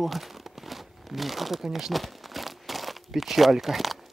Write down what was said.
Нет, это, конечно, печалька.